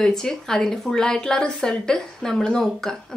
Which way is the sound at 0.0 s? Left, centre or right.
Centre.